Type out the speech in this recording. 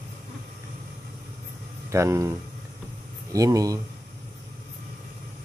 Dan ini.